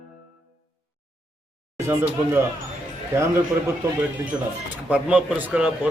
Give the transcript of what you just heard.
సందర్భంగా కేంద్ర ప్రభుత్వం ప్రకటించిన పద్మ పురస్కార.